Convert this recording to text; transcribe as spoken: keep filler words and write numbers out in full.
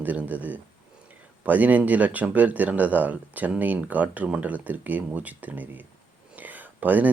வந்திருந்தது. பதினஞ்சு லட்சம் பேர் திரண்டதால் சென்னையின் காற்று மண்டலத்திற்கே மூச்சு திணறியது. பதினஞ்சு.